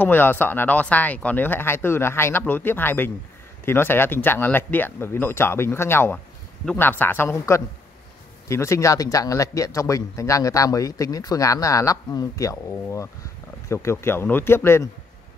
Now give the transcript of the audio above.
Không bao giờ sợ là đo sai. Còn nếu hệ 24 là hai nắp nối tiếp hai bình thì nó xảy ra tình trạng là lệch điện, bởi vì nội trở bình nó khác nhau mà. Lúc nạp xả xong nó không cân thì nó sinh ra tình trạng là lệch điện trong bình, thành ra người ta mới tính đến phương án là lắp kiểu nối tiếp lên.